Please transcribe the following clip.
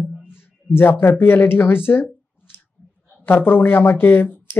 যে আপনার পিএলআইডি হয়েছে। তারপর উনি আমাকে